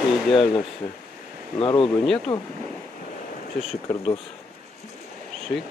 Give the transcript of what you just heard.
Идеально все. Народу нету. Вообще шикардос.